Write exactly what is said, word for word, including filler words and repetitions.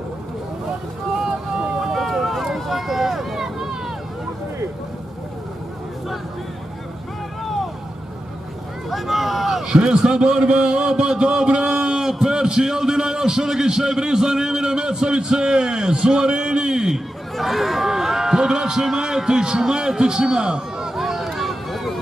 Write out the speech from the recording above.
Šesta borba, oba dobra, Perči Eldina Jošaragića i Brizan Emira Mecavice su u areni. Kod braće Majetić u Majetićima.